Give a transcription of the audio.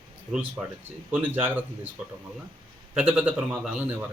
Rules పాటించి కొన్ని జాగ్రత్తలు తీసుకోవటం వల్ల పెద్ద పెద్ద ప్రమాదాలను నివారించవచ్చు.